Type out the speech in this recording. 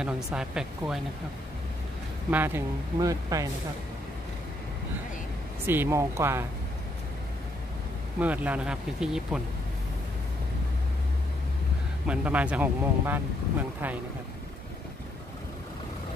ถนนสายแปะกล้วยนะครับ มาถึงมืดไปนะครับ4 โมงกว่า มืดแล้วนะครับอยู่ที่ญี่ปุ่น เหมือนประมาณจะ6 โมงบ้านเมืองไทยนะครับ